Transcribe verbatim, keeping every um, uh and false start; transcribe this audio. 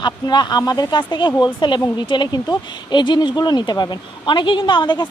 আপনারা আমাদের কাছ থেকে হোলসেল এবং রিটেলে কিন্তু এই জিনিসগুলো নিতে পারবেন। অনেকেই কিন্তু আমাদের কাছ।